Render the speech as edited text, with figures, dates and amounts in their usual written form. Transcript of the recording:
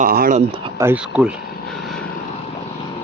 Anand high school.